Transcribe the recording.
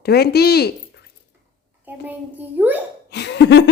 20. 23.